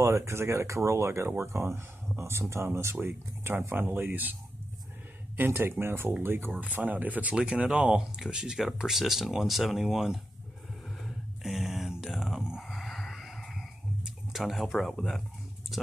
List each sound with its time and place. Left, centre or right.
0.0 s speech: right
3.0 s speech: right
5.4 s speech: right
6.5 s speech: right
7.3 s speech: centre
11.1 s a sound: centre
15.7 s speech: centre